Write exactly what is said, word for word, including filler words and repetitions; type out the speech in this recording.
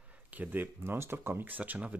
Kiedy Non-Stop Comics zaczyna